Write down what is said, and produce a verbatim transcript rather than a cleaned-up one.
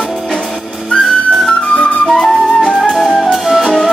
(no speech)